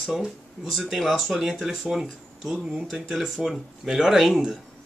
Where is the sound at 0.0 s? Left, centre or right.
Centre.